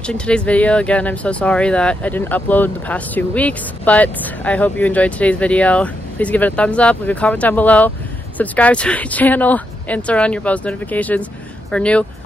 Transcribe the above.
Watching today's video. Again, I'm so sorry that I didn't upload the past 2 weeks, but I hope you enjoyed today's video. Please give it a thumbs up, leave a comment down below, subscribe to my channel, and turn on your post notifications for new